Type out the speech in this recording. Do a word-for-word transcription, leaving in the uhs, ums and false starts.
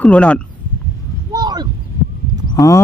คุณหนอด อ๋อ.